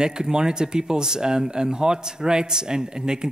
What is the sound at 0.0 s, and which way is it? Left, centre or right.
Speech, right.